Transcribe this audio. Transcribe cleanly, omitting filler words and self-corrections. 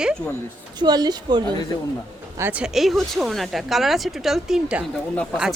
44। 44 পর্যন্ত। এই যে ওড়না। আচ্ছা, এই হচ্ছে ওনাটা। কালার আছে টোটাল তিনটা। তিনটা ওড়না।